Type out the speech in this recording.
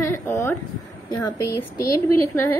है और यहाँ पे ये स्टेट भी लिखना है।